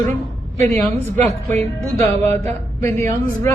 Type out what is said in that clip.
Beni yalnız bırakmayın bu davada. Beni yalnız bırak.